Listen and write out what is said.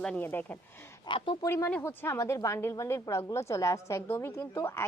নিয়ে দেখেন এত পরিমাণে হচ্ছে আমাদের বান্ডিল বান্ডিল প্রোডাক্টগুলো চলে আসছে, একদমই কিন্তু।